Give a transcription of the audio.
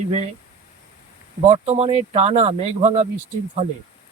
বর্তমানে টানা মেঘভাঙা বৃষ্টির ফলে।